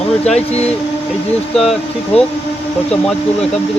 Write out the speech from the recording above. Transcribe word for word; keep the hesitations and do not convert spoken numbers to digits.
আমরা চাইছি এই জিনিসটা ঠিক হোক, পচা মাছগুলো এখান থেকে।